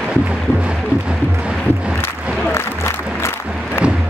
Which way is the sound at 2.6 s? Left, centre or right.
Left.